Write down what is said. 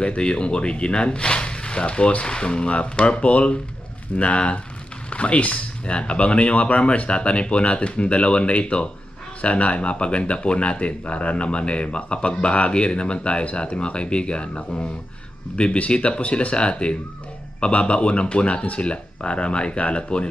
Ito yung original. Tapos itong purple na mais. Ayan, abangan ninyo mga farmers, tatanim po natin itong dalawa na ito. Sana ay mapaganda po natin para naman makapagbahagi rin naman tayo sa ating mga kaibigan na kung bibisita po sila sa atin, pababaunan po natin sila para maikalat po nila.